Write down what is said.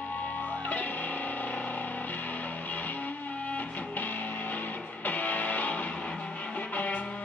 (no speech)